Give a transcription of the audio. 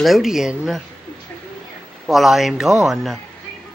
Nickelodeon while I am gone.